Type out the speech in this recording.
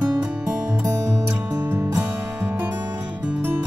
(no speech)